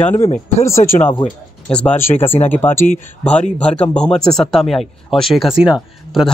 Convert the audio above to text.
में फिर से चुनाव हुए। इस बार शेख हसीना की पार्टी भारी भरकम बहुमत से सत्ता में आई और शेख हसीना।